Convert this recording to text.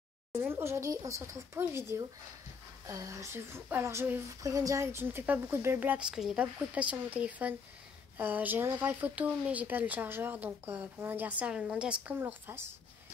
Aujourd'hui, on se retrouve pour une vidéo. Alors je vais vous prévenir direct, je ne fais pas beaucoup de blabla parce que je n'ai pas beaucoup de place sur mon téléphone. J'ai un appareil photo mais j'ai perdu le chargeur, donc pour mon anniversaire, j'ai demandé à ce qu'on me le refasse.